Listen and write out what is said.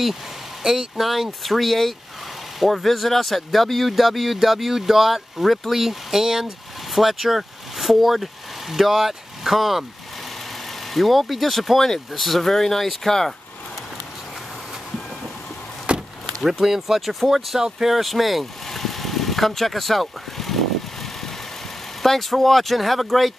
893-8938 or visit us at www.ripleyandfletcherford.com. You won't be disappointed. This is a very nice car. Ripley and Fletcher Ford, South Paris, Maine. Come check us out. Thanks for watching. Have a great